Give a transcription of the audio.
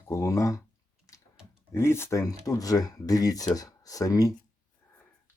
Колуна. Відстань, тут же дивіться самі.